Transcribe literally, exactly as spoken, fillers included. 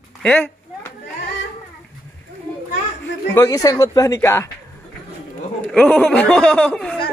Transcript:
Eh? Engko iki sing khotbah nikah. Oh.